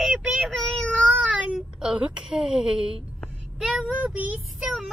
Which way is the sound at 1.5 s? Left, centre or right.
Right.